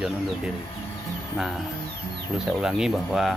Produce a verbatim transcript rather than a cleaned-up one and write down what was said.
John undur diri. Nah, perlu saya ulangi bahwa